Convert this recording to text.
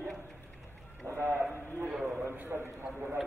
On a publié le résultat du championnat.